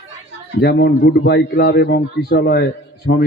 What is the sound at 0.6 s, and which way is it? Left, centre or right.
Speech, left.